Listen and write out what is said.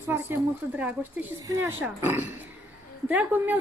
Foarte multă dragoste și spune așa: Dragul meu.